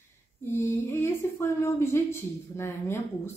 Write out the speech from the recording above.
E esse foi o meu objetivo, né? A minha busca.